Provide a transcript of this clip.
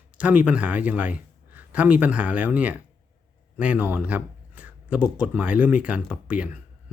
ถ้ามีปัญหาอย่างไร ถ้ามีปัญหาแล้วเนี่ย แน่นอนครับ ระบบกฎหมายเริ่มมีการปรับเปลี่ยน